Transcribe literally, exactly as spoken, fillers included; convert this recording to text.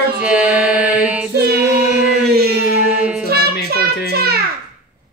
Birthday to you. So May fourteenth.